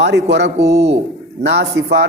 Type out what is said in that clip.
వారి కొరకు నా సిఫారసు.